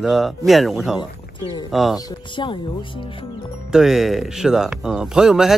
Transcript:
的面容上了。对啊，相由心生嘛。对，是的，朋友们还。